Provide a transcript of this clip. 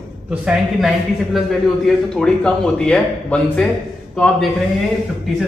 तो साइन की 90 से प्लस वैल्यू होती है तो थोड़ी कम होती है 1 से, तो आप देख रहे हैं 50 से।